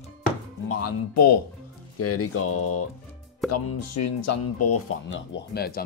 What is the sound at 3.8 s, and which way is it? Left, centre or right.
Speech, left.